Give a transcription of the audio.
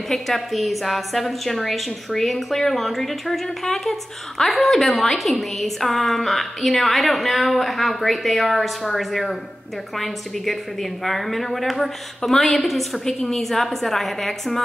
Picked up these 7th generation free and clear laundry detergent packets. I've really been liking these. You know, I don't know how great they are as far as their claims to be good for the environment or whatever, but my impetus for picking these up is that I have eczema.